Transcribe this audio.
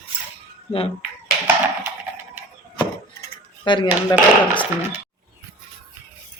பாருங்க, அந்த அளவுக்கு அரைச்சிட்டுங்க.